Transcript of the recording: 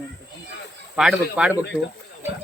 पाठ बघ, पाठ बघतो.